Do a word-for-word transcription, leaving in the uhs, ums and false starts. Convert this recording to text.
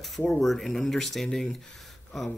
Forward in understanding um,